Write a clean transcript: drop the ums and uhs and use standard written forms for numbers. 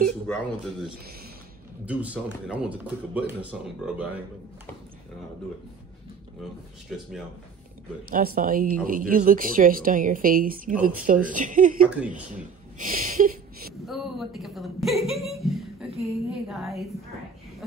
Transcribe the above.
Bro, I want to just do something. I want to click a button or something, bro, but I ain't know how to do it. Well, stress me out. But I saw you. You look stressed on your face. You look so stressed. I couldn't even sleep. Oh, I think I feel okay. Hey guys. All right.